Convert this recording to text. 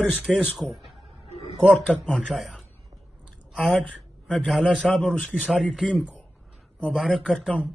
इस केस को कोर्ट तक पहुंचाया। आज मैं झाला साहब और उसकी सारी टीम को मुबारक करता हूं।